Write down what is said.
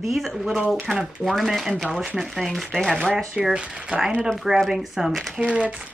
These little kind of ornament embellishment things they had last year, but I ended up grabbing some carrots.